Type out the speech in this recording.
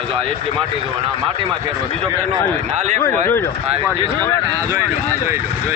જો આ એટલી માટી જો અને આ માટીમાં ફેરવો, બીજો કઈ ન હોય, માલ એક હોય. આ જોઈ લો, આ જોઈ લો, જોઈ.